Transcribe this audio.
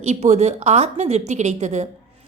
இப்போது ஆத்ம திருப்தி கிடைத்தது.